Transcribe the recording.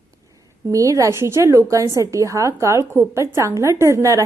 मीन राशीच्या लोकांसाठी हा काळ खूपच चांगला ठरणार आहे.